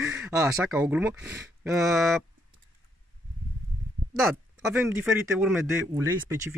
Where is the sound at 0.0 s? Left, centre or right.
Centre.